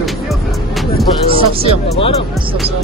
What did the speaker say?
Совсем. Товаром? Совсем.